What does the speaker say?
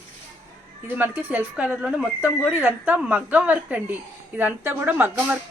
ఇది మనకి సెల్ఫ్ కలర్లోనే మొత్తం కూడా ఇదంతా మగ్గం వర్క్ అండి. ఇదంతా కూడా మగ్గం వర్క్.